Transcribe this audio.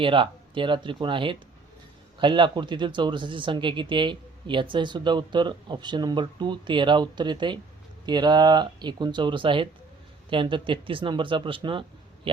13, 13 त्रिकोण आहेत. खालील आकृतीतील चौरसाची संख्या किती आहे? याचंही सुद्धा उत्तर ऑप्शन नंबर 2, 13 उत्तर येते. 13 एकूण चौरस आहेत. त्यानंतर 33 नंबरचा प्रश्न. या.